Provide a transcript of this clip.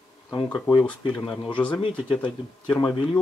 Потому как вы успели, наверное, уже заметить, это термобелье.